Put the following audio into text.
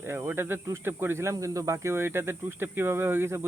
ওইটাতে two step করেছিলাম, কিন্তু বাকি ওইটাতে টু স্টেপ কীভাবে হয়ে গেছে।